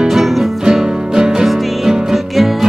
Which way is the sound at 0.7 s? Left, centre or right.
Centre.